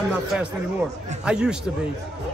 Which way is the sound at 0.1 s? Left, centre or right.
Centre.